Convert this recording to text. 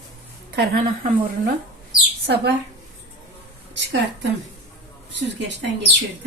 Tarhana hamurunu sabah çıkarttım. Süzgeçten geçirdim.